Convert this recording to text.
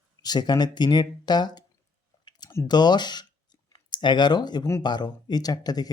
সেখানে তিনেরটা 10, 11 এবং 12 এই চারটা দেখে।